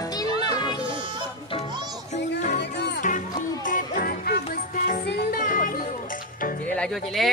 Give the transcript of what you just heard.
Cik Leh laju, Cik Leh.